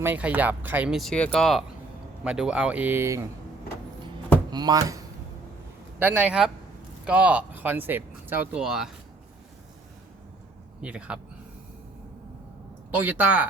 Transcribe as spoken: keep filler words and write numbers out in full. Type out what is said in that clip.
ไม่ขยับใครไม่เชื่อก็ มาดูเอาเอง มา ด้านในครับ ก็คอนเซปต์เจ้าตัว นี่เลยครับ โตโยต้า